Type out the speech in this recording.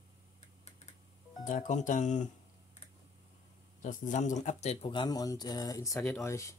Da kommt dann das Samsung Update Programm und installiert euch.